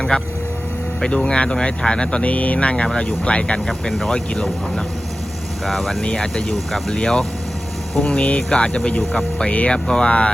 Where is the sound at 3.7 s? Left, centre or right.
Centre.